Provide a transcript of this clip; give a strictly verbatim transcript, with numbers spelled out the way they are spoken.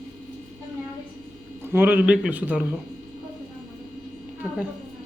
તમને આવડે છે? હું રોજ બે કિલો સુધારું છું. ખોટું ના બોલો. તો કઈ? ખોટું ના.